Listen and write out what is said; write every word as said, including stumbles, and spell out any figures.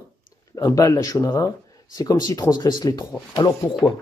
Un Baal Lachon Hara, c'est comme s'il transgresse les trois. Alors pourquoi?